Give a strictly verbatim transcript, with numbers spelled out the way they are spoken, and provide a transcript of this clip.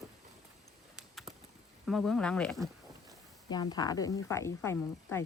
มาเบื้องหลังแหลก ยามถาเดือมีไฟไฟหมุนไต่